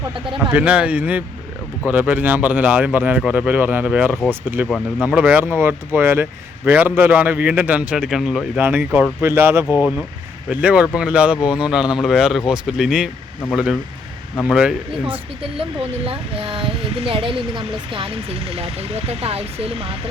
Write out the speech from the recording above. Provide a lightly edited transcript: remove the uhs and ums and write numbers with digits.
പൊട്ടത്തരം. പിന്നെ ഇനി കുറേ പേര് ഞാൻ പറഞ്ഞില്ല, ആദ്യം പറഞ്ഞാൽ കുറേ പേര് പറഞ്ഞാൽ വേറെ ഹോസ്പിറ്റലിൽ പോകാൻ. നമ്മൾ വേറെ ഹോസ്പിറ്റലിൽ പോയാൽ വേറെ എന്തെങ്കിലും ആണെങ്കിൽ വീണ്ടും ടെൻഷൻ അടിക്കണമല്ലോ. ഇതാണെങ്കിൽ കുഴപ്പമില്ലാതെ പോകുന്നു, വലിയ കുഴപ്പങ്ങളില്ലാതെ പോകുന്നതുകൊണ്ടാണ് നമ്മൾ വേറൊരു ഹോസ്പിറ്റലിൽ ഇനി നമ്മൾ ഈ ഹോസ്പിറ്റലിലും പോകുന്നില്ല. ഇതിൻ്റെ ഇടയിൽ ഇനി നമ്മൾ സ്കാനും ചെയ്യുന്നില്ല കേട്ടോ. 28 ആഴ്ചയിൽ മാത്രം.